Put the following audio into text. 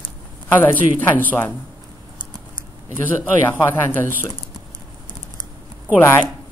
它来自于碳酸，也就是二氧化碳跟水过来。